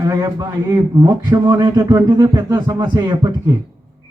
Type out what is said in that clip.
ఈ మోక్షము అనేటటువంటిదే పెద్ద సమస్య ఎప్పటికీ.